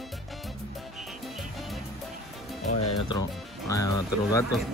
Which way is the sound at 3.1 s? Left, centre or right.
Centre.